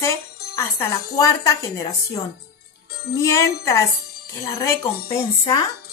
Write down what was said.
Hasta la cuarta generación. Mientras que la recompensa